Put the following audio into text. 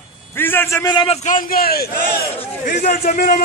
BZ Zameer Ahmed Khan ಗೆ, BZ Zameer.